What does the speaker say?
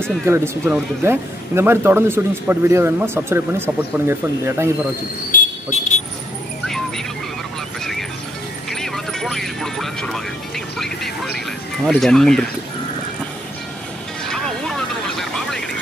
கீழே டிஸ்கிரிப்ஷனில் கொடுத்துருக்கேன். இந்த மாதிரி தொடர்ந்து shooting spot video வேணுமா சப்ஸ்கிரைப் பண்ணி சப்போர்ட் பண்ணுங்கள். Irfan media. Thank you for வாட்சிங். ஓகே. நீங்களும் கூட விவரமெல்லாம் பேசுறீங்க. கிளியை வளர்த்து பூனை கையில் கொடுக்க கூடாதுன்னு சொல்லுவாங்க. நீங்க புலிகிட்டே கொடுக்குறீங்களே. காடு கம்முன்னு இருக்கு. ஆமா, ஊர் உலகத்துல உங்களுக்கு வேற மாப்பிள்ளை.